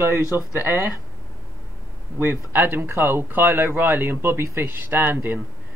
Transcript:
Goes off the air with Adam Cole, Kyle O'Reilly and Bobby Fish standing.